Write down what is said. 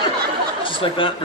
Just like that.